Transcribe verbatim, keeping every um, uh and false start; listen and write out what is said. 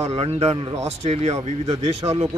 London, Australia, వివిధ దేశాల్లో కూడా.